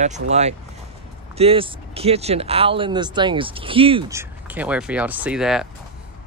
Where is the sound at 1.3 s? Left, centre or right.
Centre.